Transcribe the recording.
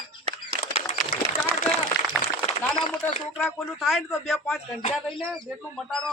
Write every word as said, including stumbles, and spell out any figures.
કારણ કે નાના મોટા છોકરા કોઈનું થાય ને તો બે પાંચ ઘંટિયા થઈને જેટલું મટાડો.